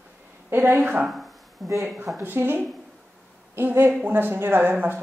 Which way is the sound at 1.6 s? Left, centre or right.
Centre.